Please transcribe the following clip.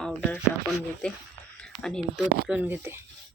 Powder टाकून घेते आणि दूध पिऊन घेते.